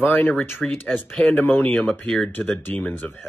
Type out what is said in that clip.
Divine a retreat as pandemonium appeared to the demons of hell.